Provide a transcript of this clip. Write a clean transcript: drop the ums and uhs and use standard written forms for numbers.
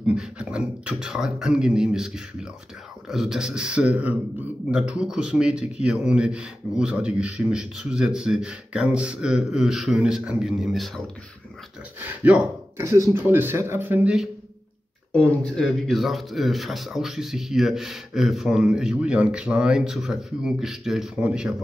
Hat man ein total angenehmes Gefühl auf der Haut. Also das ist Naturkosmetik hier ohne großartige chemische Zusätze. Ganz schönes, angenehmes Hautgefühl macht das. Ja, das ist ein tolles Setup, finde ich. Und wie gesagt, fast ausschließlich hier von Julian Klein zur Verfügung gestellt, freundlicherweise.